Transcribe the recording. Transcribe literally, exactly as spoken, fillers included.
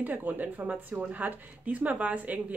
Hintergrundinformationen hat. Diesmal war es irgendwie